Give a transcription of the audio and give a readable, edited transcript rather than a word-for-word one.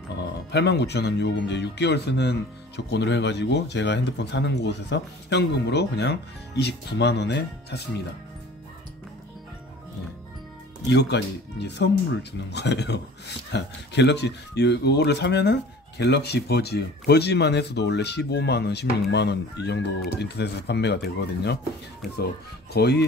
89,000원 요금 이제 6개월 쓰는 조건으로 해가지고 제가 핸드폰 사는 곳에서 현금으로 그냥 29만원에 샀습니다. 네. 이것까지 이제 선물을 주는 거예요. 갤럭시 이거를 사면은 갤럭시 버즈만 해서도 원래 15만원, 16만원 이 정도 인터넷에서 판매가 되거든요. 그래서 거의